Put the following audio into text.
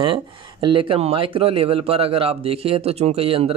हैं, लेकिन micro level पर अगर आप देखें तो चूंकि ये अंदर।